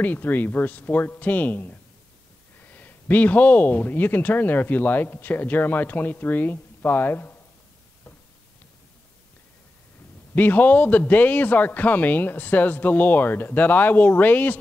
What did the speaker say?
33, verse 14. Behold, you can turn there if you like, Jeremiah 23, 5. Behold, the days are coming, says the Lord, that I will raise